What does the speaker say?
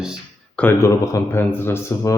Koridora baxan pəncərəsi var.